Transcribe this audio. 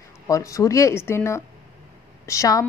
और सूर्य इस दिन शाम